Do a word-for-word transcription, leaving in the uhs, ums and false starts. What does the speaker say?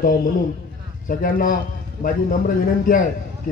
म्हणून सगळ्यांना माझी नम्र विनंती आहे की.